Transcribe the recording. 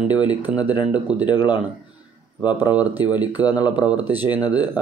വണ്ടി വലിക്കുന്നത് രണ്ട് കുതിരകളാണ്. അപ്പോൾ ആ പ്രവൃത്തി, വലിക്കുക എന്നുള്ള പ്രവൃത്തി ചെയ്യുന്നത്.